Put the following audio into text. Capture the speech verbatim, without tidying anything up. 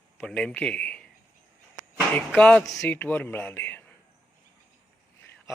पण नेमके एकाच सीटवर मिळाले.